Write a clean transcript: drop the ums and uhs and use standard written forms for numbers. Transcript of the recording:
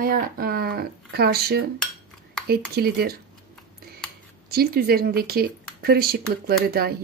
Karşı etkilidir. Cilt üzerindeki kırışıklıkları da